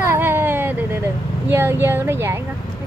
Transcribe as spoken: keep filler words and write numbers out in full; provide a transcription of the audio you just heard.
Ê, đừng đừng đừng, dơ dơ nó dạy coi.